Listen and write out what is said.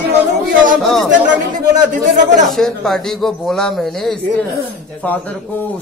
हमको डिस्टेंस रखने के लिए बोला, डिस्टेंस रखो ना। पेशेंट पार्टी को बोला मैंने, इसके फादर को।